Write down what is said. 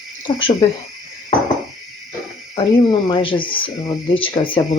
Так, щоб рівно майже водичка вся була.